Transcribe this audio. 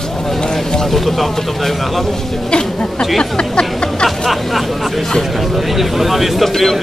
A toto tam potom dajú na hlavu? Či? To má miesto pri.